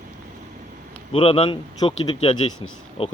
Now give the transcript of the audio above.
Buradan çok gidip geleceksiniz. Okul.